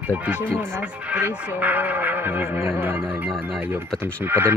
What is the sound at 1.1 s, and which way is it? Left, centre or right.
Speech, right.